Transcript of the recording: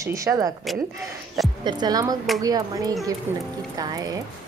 श्रीषा दाखवेल. तर चला मग बघूया आपण हे गिफ्ट नक्की काय आहे.